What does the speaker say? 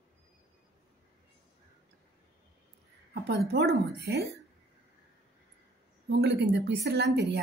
அப்போ அது போடும்போது உங்களுக்கு இந்த பிசுறுலாம் தெரியாது.